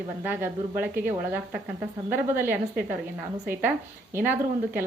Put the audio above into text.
ಬಂದಾಗ ದುರ್ಬಳಕೆಗೆ ಒಳಗಾಗ್ತಕ್ಕಂಥ ಸಂದರ್ಭದಲ್ಲಿ ಅನಿಸ್ತೈತೆ ಅವ್ರಿಗೆ, ನಾನು ಸಹಿತ ಏನಾದರೂ ಒಂದು ಕೆಲಸ.